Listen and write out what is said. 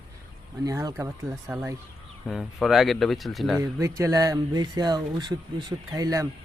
মানে হালকা পাতলা চালাই। হ্যাঁ, পরে আগেরটা বেচেলছিল? বেচে ওষুধ ওষুধ খাইলাম।